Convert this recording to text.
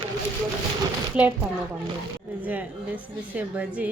Plate ತಂಬೋಗೊಂದು. ಬಿಸಿ ಬಿಸಿ ಬಜ್ಜಿ.